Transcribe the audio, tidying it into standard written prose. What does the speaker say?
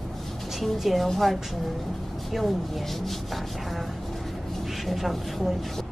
清洁的话，只能用盐把它身上搓一搓。